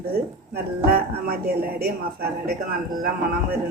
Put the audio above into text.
നല്ല മല്ലിയിലയുടെയും മസാലയുടെയൊക്കെ നല്ല മണം വരുന്നുണ്ട്.